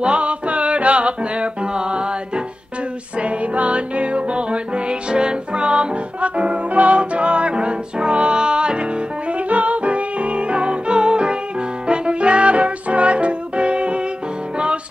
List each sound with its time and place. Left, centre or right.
0.0 s music: right
3.2 s music: right
9.3 s music: right